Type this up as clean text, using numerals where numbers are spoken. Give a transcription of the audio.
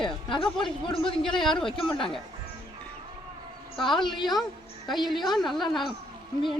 நகை பாலிஷ் போடும்போது இங்கெல்லாம் யாரும் வைக்க மாட்டாங்க. கால்லையும் கையிலையும் நல்லா.